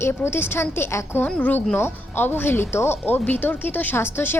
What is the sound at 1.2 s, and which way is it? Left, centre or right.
Speech, left.